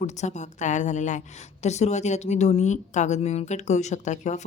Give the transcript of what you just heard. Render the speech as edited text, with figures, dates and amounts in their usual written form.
पुढचा भाग तयार झालेला आहे. तर सुरुवातीला तुम्ही दोन्ही कागद मिळून कट करू शकता किंवा.